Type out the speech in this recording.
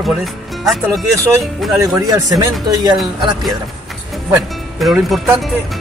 Árboles, hasta lo que es hoy una alegoría al cemento y a las piedras. Bueno, pero lo importante